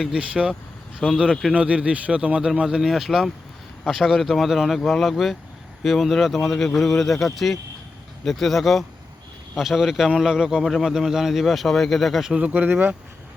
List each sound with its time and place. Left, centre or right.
0.0 s speech: centre
12.3 s speech: right